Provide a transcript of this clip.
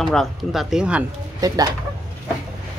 Xong rồi chúng ta tiến hành test đạn.